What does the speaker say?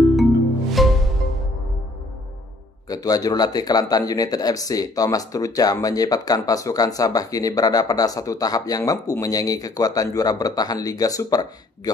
Ketua Jurulatih Kelantan United FC, Thomas Trucha, menyifatkan pasukan Sabah kini berada pada satu tahap yang mampu menyaingi kekuatan juara bertahan Liga Super.